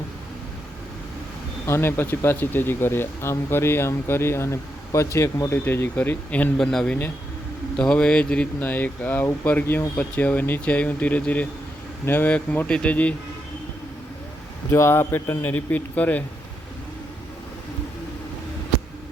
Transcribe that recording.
અને પછી પાછી તેજી કરી, આમ કરી, આમ કરી અને પછી એક મોટી તેજી કરી એન બનાવીને. તો હવે એ જ રીતના એક આ ઉપર ગયું, પછી હવે નીચે આવ્યું ધીરે ધીરે, ને હવે એક મોટી તેજી. જો આ પેટર્નને રિપીટ કરે.